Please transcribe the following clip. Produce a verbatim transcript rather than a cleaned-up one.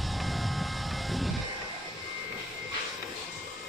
(no speech)